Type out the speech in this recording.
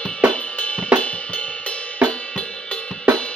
(no speech)